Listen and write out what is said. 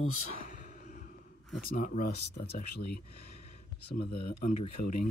That's not rust, that's actually some of the undercoating.